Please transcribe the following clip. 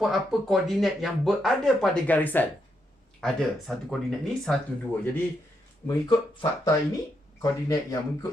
Apa-apa koordinat yang berada pada garisan. Ada satu koordinat ni 1, 2. Jadi mengikut fakta ini, koordinat yang mengikut.